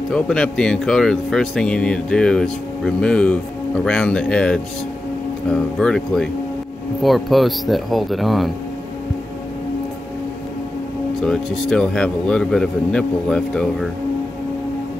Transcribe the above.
To open up the encoder, the first thing you need to do is remove around the edge vertically the four posts that hold it on, so that you still have a little bit of a nipple left over.